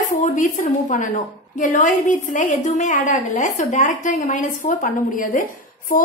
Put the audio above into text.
4 beads remove பண்ணணும். இங்க lower பீட்ஸ்ல எதுவுமே ஆட் ஆகல. ஸோ டைரக்டா இங்க -4 பண்ண முடியாது. 4.